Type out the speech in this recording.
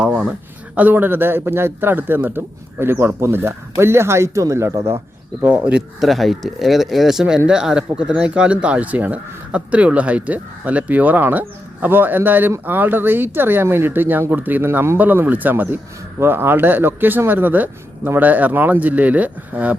സ്വഭാവമാണ്. അതുകൊണ്ട് തന്നെ ഇപ്പം ഞാൻ ഇത്ര അടുത്ത് നിന്നിട്ടും വലിയ കുഴപ്പമൊന്നുമില്ല. വലിയ ഹൈറ്റ് ഒന്നുമില്ല കേട്ടോ. അതാ ഇപ്പോൾ ഒരു ഇത്ര ഹൈറ്റ്, ഏകദേശം എന്റെ അരപ്പൊക്കത്തിനേക്കാളും താഴ്ചയാണ്, അത്രയേ ഉള്ളൂ ഹൈറ്റ്. നല്ല പ്യുവറാണ്. അപ്പോൾ എന്തായാലും ആളുടെ റേറ്റ് അറിയാൻ വേണ്ടിയിട്ട് ഞാൻ കൊടുത്തിരിക്കുന്ന നമ്പറിലൊന്ന് വിളിച്ചാൽ മതി. അപ്പോൾ ആളുടെ ലൊക്കേഷൻ വരുന്നത് നമ്മുടെ എറണാകുളം ജില്ലയിൽ.